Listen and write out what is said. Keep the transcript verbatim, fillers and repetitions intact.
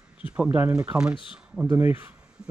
Just put them down in the comments underneath.